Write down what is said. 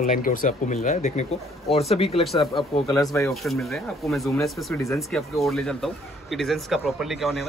Online की ओर से आपको मिल रहा है देखने को। और सभी कलेक्शन आपको colours by option मिल रहे हैं। आपको मैं जूम स्पेसिफिक डिजाइन की आपको और ले चलता हूँ कि डिजाइन का प्रॉपरली क्या होने वाला।